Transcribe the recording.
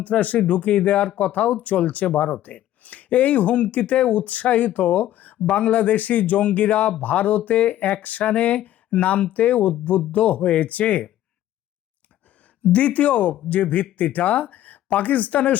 সন্ত্রাসী ঢুকিয়ে দেওয়ার কথাও চলছে ভারতে। এই হুমকিতে উৎসাহিত বাংলাদেশি জঙ্গিরা ভারতে অ্যাকশনে নামতে উদ্বুদ্ধ হয়েছে। দ্বিতীয় যে ভিত্তিটা, পাকিস্তানের।